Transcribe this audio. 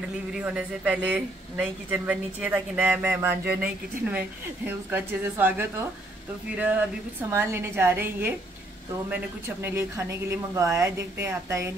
Delivery होने से पहले नई किचन बननी चाहिए ताकि नया मेहमान जो है नई किचन में उसका अच्छे से स्वागत हो। तो फिर अभी कुछ सामान लेने जा रहे हैं ये, तो मैंने कुछ अपने लिए खाने के लिए मंगवाया है, देखते हैं आता है।